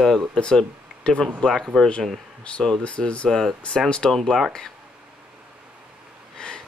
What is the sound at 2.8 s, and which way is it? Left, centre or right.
Speech, left.